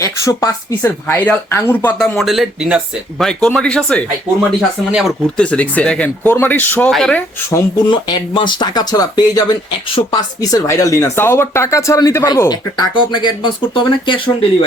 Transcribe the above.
105 পিসের ভাইরাল আঙুর পাতা মডেলের ডিনার সেট। ভাই, কোরমা ডিশ আছে? ভাই, কোরমা ডিশ আছে মানে আবার ঘুরতেছে, দেখছেন? দেখেন, কোরমা ডিশ সহকারে। ভাই, সম্পূর্ণ অ্যাডভান্স টাকা ছাড়া পেয়ে যাবেন 105 পিসের viral dinner set. তাও আবার টাকা ছাড়া নিতে পারবো? একটা টাকাও আপনাকে অ্যাডভান্স করতে হবে না, cash on delivery.